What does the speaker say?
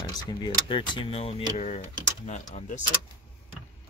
It's going to be a 13 millimeter nut on this side.